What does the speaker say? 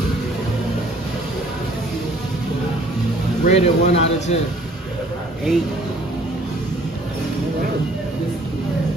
Rated 1 out of 10. 8. All right.